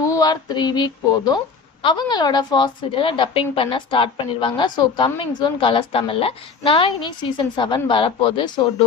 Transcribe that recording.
2 or 3 week போதும், அவங்களோட first சீரியலை டப்பிங் பண்ண ஸ்டார்ட் பண்ணிடுவாங்க. So coming soon colours தமிழில் நாயினி சீசன் 7 வரப்போகுது. ஸோ